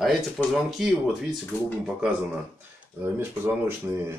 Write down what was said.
А эти позвонки, вот видите, голубым показано, межпозвоночные.